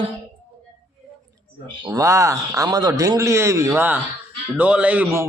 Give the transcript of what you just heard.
વાહ, આમાં તો ઢીંગલી આવી. વાહ, ડોલ આવી.